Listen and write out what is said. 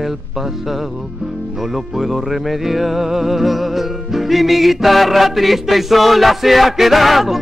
El pasado no lo puedo remediar. Y mi guitarra triste y sola se ha quedado.